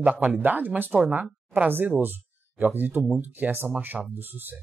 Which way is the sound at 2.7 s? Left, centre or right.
Right.